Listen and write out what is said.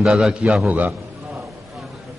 अंदाज़ा किया होगा।